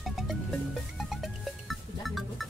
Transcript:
Sudah.